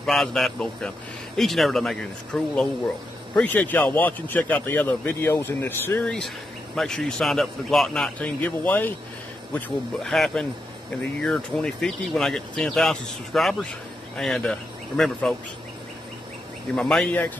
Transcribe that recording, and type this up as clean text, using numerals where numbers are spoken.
Rise, adapt, and overcome. Each and every day making this cruel old world. Appreciate y'all watching. Check out the other videos in this series. Make sure you signed up for the Glock 19 giveaway, which will happen in the year 2050 when I get to 10,000 subscribers. And remember, folks, you're my maniacs.